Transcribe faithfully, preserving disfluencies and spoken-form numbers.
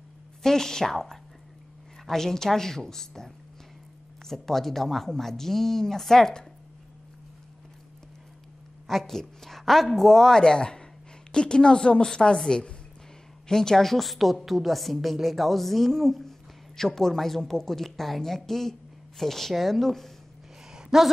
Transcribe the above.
Fechar, ó. A gente ajusta. Você pode dar uma arrumadinha, certo? Aqui. Agora, o que que nós vamos fazer? A gente ajustou tudo assim bem legalzinho. Deixa eu pôr mais um pouco de carne aqui, fechando. Nós